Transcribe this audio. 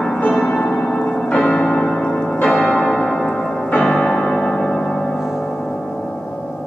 (no speech)